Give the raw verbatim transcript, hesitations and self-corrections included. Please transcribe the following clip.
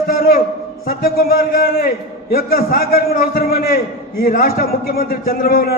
సత్యకుమార్ గారి యొక్క సహకారం కూడా అవసరమని ఈ రాష్ట్ర ముఖ్యమంత్రి చంద్రబాబు నాయుడు.